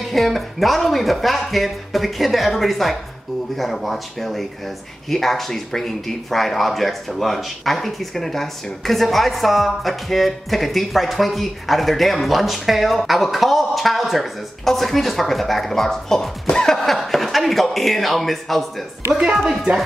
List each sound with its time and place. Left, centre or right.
0.1 s speech: centre